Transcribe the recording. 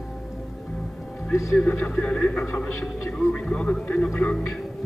This is La Ferté-Alais, information kilo record at 10 o'clock.